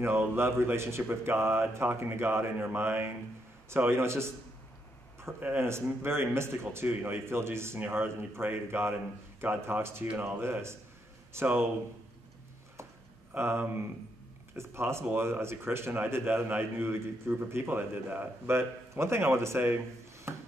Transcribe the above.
Love relationship with God, talking to God in your mind. So, it's just, and it's very mystical too. You feel Jesus in your heart and you pray to God and God talks to you and all this. So, it's possible as a Christian, I did that and I knew a group of people that did that. But one thing I want to say,